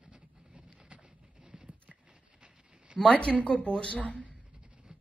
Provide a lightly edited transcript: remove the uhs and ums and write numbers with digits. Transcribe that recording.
Матінко Божа.